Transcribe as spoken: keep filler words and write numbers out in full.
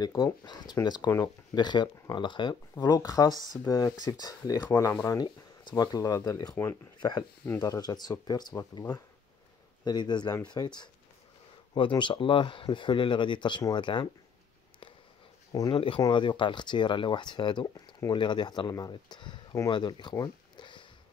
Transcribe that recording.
عليكم، نتمنى تكونوا بخير وعلى خير. Vlog خاص بكتيبة الاخوان العمراني. تبارك الله هذا الاخوان فحل من درجات سوبر تبارك الله، هذا اللي داز العام الفايت، وهادو ان شاء الله الفحوله اللي غادي يترشموا هذا العام. وهنا الاخوان غادي يوقع الاختيار على واحد في هادو هو اللي غادي يحضر المعرض، هما هادو الاخوان.